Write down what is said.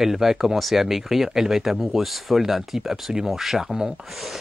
Elle va commencer à maigrir, elle va être amoureuse folle d'un type absolument charmant.